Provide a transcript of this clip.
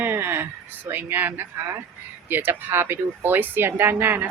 สวยงามนะคะ เดี๋ยวจะพาไปดูโป๊ยเซียนด้านหน้านะ